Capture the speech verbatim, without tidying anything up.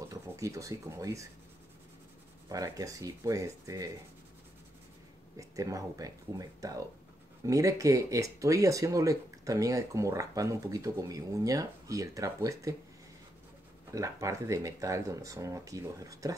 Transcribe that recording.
Otro poquito, sí, como dice, para que así pues esté, esté más humectado. Mire que estoy haciéndole también como raspando un poquito con mi uña y el trapo este, las partes de metal donde son aquí los, los trastes.